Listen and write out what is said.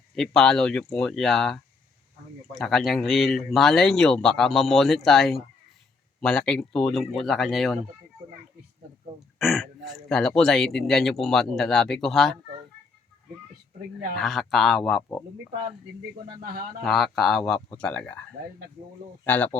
I-follow nyo po siya sa kanyang reel. Malay nyo, baka ma-monetize. Malaking tulong po sa kanya yon. Kala po, naiintindihan nyo po mga sinasabi ko, ha? Yung spring niya, Nakakaawa po. Lumipad, hindi ko na nahanap Nakakaawa po talaga. Dahil naglulos. Kala po.